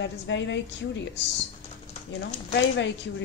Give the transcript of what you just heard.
That is very, very curious, you know, very, very curious.